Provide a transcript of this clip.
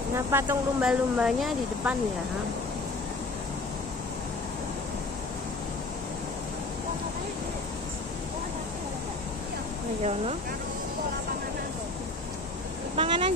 Nah, patung lumba-lumbanya di depan ya. Ayo no. Panganan.